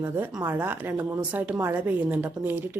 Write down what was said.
മഴ 2-3 ദിവസമായിട്ട് മഴ പെയ്യുന്നുണ്ട്. അപ്പോൾ നേരിട്ട്.